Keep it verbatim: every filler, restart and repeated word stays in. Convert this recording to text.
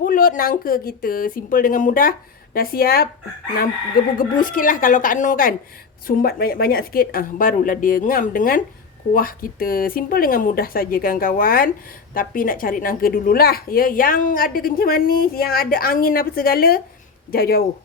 Pulut nangka kita. Simple dengan mudah. Dah siap. Gebu-gebu sikit lah kalau Kak Noh kan. Sumbat banyak-banyak sikit. Ah, barulah dia ngam dengan kuah kita. Simple dengan mudah saja kan kawan. Tapi nak cari nangka dululah. Ya, yang ada kencing manis, yang ada angin apa segala, jauh-jauh.